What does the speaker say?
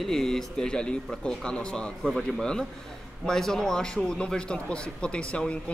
esteja ali para colocar nossa curva de mana, mas eu não vejo tanto potencial em.